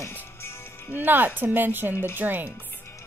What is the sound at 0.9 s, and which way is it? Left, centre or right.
A woman's voice, right.